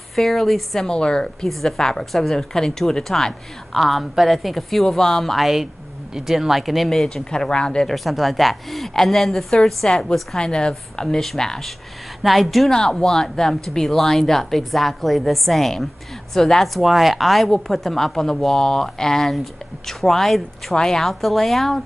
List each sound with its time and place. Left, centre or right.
0.1 s a woman's voice: centre
0.8 s speech: centre
1.5 s a woman's voice: centre
5.3 s a woman's voice: centre
7.2 s speech: centre
7.9 s a woman's voice: centre
9.8 s a woman's voice: centre